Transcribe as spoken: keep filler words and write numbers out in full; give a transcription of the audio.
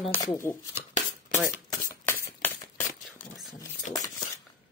Taureau. Ouais. Taureau, ascendant Taureau.